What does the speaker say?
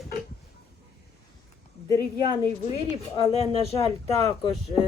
Дерев'яний виріб, але, на жаль, також.